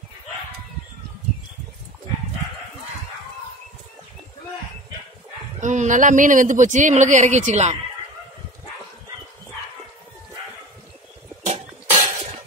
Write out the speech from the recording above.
நல்லா மீன் வெந்து போச்சு. மிளகு இறக்கி வச்சுக்கலாம்.